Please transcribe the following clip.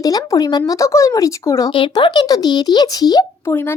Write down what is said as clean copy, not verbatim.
দিলাম পরিমাণ মতো গোলমরিচ গুঁড়ো। এরপর কিন্তু দিয়ে দিয়েছি পরিমাণ।